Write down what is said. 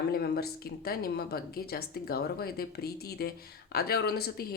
ಮೆಂಬರ್ಸ್ಗಿಂತ ನಿಮ್ಮ ಬಗ್ಗೆ ಜಾಸ್ತಿ ಗೌರವ ಇದೆ, ಪ್ರೀತಿ ಇದೆ. ಆದರೆ ಅವರು ಒಂದೊಂದು ಸತಿ.